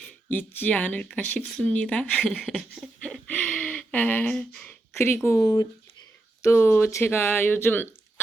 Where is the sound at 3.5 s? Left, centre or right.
Left.